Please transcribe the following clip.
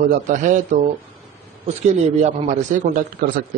हो जाता है, तो उसके लिए भी आप हमारे से कांटेक्ट कर सकते हैं।